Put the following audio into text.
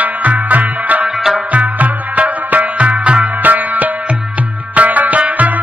(no speech)